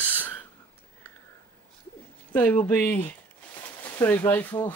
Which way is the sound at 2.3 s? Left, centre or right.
Centre.